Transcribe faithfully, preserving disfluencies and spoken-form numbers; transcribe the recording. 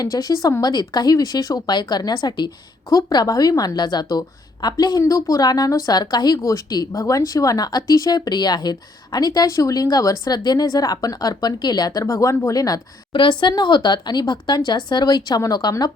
त्यांच्याशी संबंधित काही विशेष उपाय करण्यासाठी खूप प्रभावी मानला जातो. आपल्या हिंदू पुराणानुसार काही गोष्टी भगवान शिवांना अतिशय प्रिय आहेत आणि त्या शिवलिंगावर श्रद्धेने जर आपण अर्पण केल्या तर भगवान भोलेनाथ प्रसन्न होतात आणि भक्तांच्या सर्व इच्छा मनोकामना.